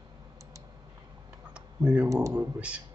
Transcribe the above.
Мы его выбросим.